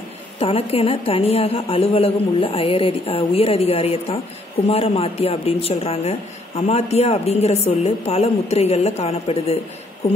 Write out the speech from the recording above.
தனக்கென தனியாக அலுவலகம் உள்ள உயர் அதிகாரியத்தான் குமாரமாத்தியா அப்படின்னு சொல்றாங்க. அமாத்தியா அப்படிங்கிற சொல்லு பல முத்திரைகள்ல காணப்படுது.